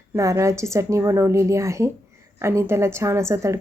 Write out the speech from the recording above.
नारळाची चटणी बनवलेली आहे आणि त्याला छान असा तडका.